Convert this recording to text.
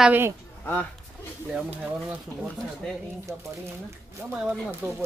Ah, le vamos a llevar una su bolsa de Incaparina. Le vamos a llevar unas dos bolsas.